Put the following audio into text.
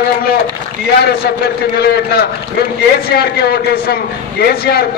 TRS అభ్యర్థి నిలబెట్టిన మేము కేసీఆర్ కే ఓటేసాం, కేసీఆర్.